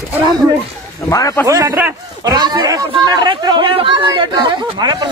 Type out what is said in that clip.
आराम से। हमारा पर्सनल मैटर है, आराम से। पर्सनल मैटर है, तेरा हो गया। हमारा।